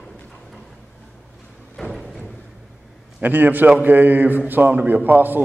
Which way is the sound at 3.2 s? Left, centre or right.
Right.